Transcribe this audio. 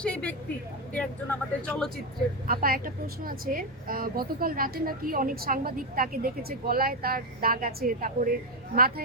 সেই ব্যক্তি একজন আমাদের চলচ্চিত্রের। আপা, একটা প্রশ্ন আছে। গতকাল রাতে নাকি অনেক সাংবাদিক তাকে দেখেছে, গলায় তার দাগ আছে, তারপরে মাথায়।